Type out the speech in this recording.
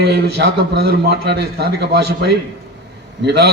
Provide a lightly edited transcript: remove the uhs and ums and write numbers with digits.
5% ప్రజలు మాట్లాడే స్థానిక భాషపై నిఘా.